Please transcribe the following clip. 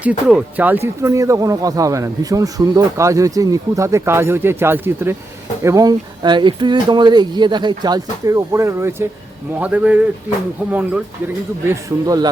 চালচিত্র নিয়ে তো কোনো কথা হবে না, ভীষণ সুন্দর কাজ হয়েছে, নিখুঁত হাতে কাজ হয়েছে চালচিত্রে। এবং একটু যদি তোমাদের এগিয়ে দেখাই, চালচিত্রের ওপরে রয়েছে মহাদেবের একটি মুখমণ্ডল, যেটা কিন্তু বেশ সুন্দর।